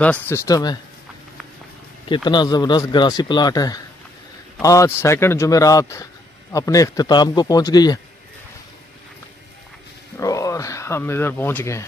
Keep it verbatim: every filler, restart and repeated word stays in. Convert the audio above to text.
System है, कितना ज़बरदस्त ग्रासी प्लाट है। आज सेकंड जुमेरात अपने इख्तिताम को पहुंच गई है और हम इधर पहुंच गए हैं।